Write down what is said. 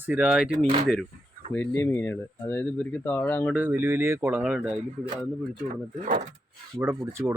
സ്ഥിരമായിട്ട് മീൻ തരും, വലിയ മീനുകൾ. അതായത് ഇവർക്ക് താഴെ അങ്ങോട്ട് വലിയ വലിയ കുളങ്ങളുണ്ട്, അതിൽ അതിന്ന് പിടിച്ചു കൊടുത്തിട്ട് ഇവിടെ പിടിച്ചു.